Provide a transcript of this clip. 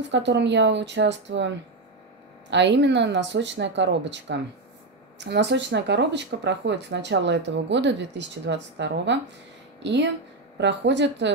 В котором я участвую, а именно «Носочная коробочка». Носочная коробочка проходит с начала этого года, 2022, и проходит